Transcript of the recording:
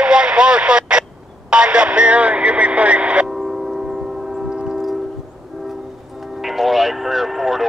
One car so lined up here and give me three. More like 3 or 4 to